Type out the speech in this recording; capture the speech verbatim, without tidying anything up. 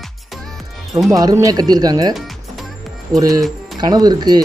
ரொம்ப அருமையாக கட்டியிருக்காங்க. ஒரு கனவு இருக்குது.